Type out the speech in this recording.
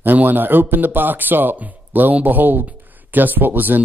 And when I opened the box up, lo and behold, guess what was in